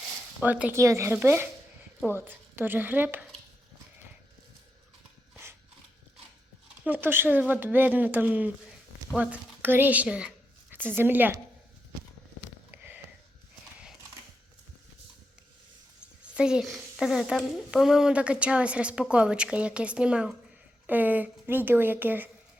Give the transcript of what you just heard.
От такі от гриби. От, теж гриб. Ну, то, що от видно там, от, коричневе, це земля. Кстати, там, по-моєму, докачалась розпаковочка, як я знімав відео, як я.